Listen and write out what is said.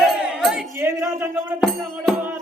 ఏమిరా తంగముడు తంగముడు.